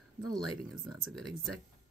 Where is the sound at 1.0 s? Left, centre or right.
Centre.